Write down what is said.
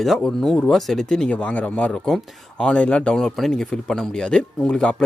தான் ஒரு 100 ரூபா செலுத்தி நீங்கள் வாங்குற மாதிரி இருக்கும். ஆன்லைனில் டவுன்லோட் பண்ணி நீங்கள் ஃபில் பண்ண முடியாது. உங்களுக்கு அப்ளை.